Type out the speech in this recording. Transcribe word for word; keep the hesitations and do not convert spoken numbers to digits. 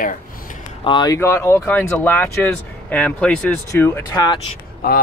Uh, you got all kinds of latches and places to attach. Uh,